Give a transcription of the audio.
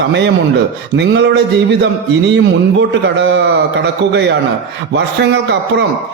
സമയമുണ്ട്. നിങ്ങളുടെ ജീവിതം ഇനിയും മുൻപോട്ട് കടക്കുകയാണ്. വർഷങ്ങൾക്കപ്പുറം.